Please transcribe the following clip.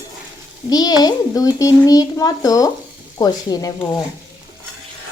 দিয়ে 2-3 মিনিট মতো কষিয়ে নেব।